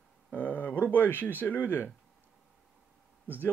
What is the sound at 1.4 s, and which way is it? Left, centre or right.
Speech, left.